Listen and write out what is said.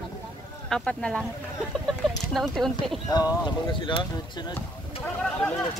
Apat na lang. Naunti-unti. Oo. Lamang na sila. Sunod-sunod. Lamang na.